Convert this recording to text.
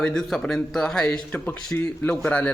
दिवसापर्यंत हायेस्ट पक्षी लवकर आलेला.